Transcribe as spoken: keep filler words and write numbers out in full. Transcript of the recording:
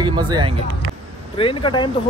मजे आएंगे। ट्रेन का टाइम तो हो।